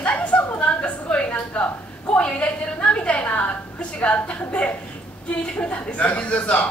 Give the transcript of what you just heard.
渚もなんかすごいなんか好意を抱いてるなみたいな節があったんで聞いてみたんですよ。渚さん。